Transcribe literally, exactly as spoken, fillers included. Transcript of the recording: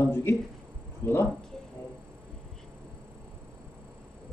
주기? 주원아?